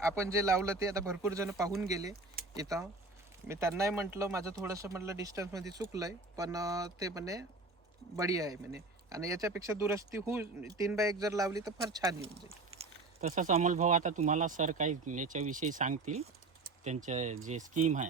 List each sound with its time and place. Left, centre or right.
0.2 s speech: centre